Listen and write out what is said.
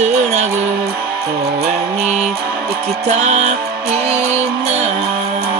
なぐ公園に行きたいな。